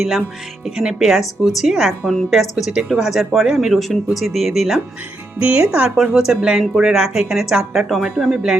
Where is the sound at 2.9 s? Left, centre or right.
Centre.